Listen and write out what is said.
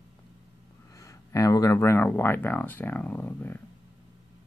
And we're going to bring our white balance down a little bit.